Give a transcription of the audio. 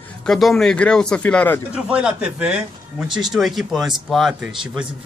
Că, domne, e greu să fii la radio. Pentru voi la TV muncește o echipă în spate și vă zic.